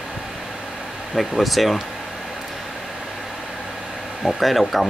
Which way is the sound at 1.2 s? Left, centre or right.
Centre.